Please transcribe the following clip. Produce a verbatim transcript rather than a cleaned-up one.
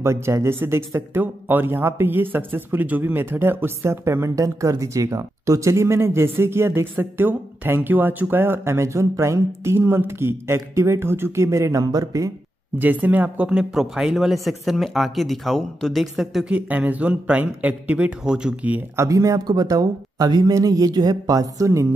बच जाए, जैसे देख सकते हो। और यहाँ पे ये सक्सेसफुली जो भी मेथड है उससे आप पेमेंट डन कर दीजिएगा। तो चलिए मैंने जैसे किया देख सकते हो thank you आ चुका है और अमेजोन प्राइम तीन मंथ की एक्टिवेट हो चुकी है मेरे नंबर पे। जैसे मैं आपको अपने प्रोफाइल वाले सेक्शन में आके दिखाऊं तो देख सकते हो कि Amazon prime activate हो चुकी है। अभी मैं आपको बताऊं, अभी मैंने ये जो है पाँच सौ निन्यानवे।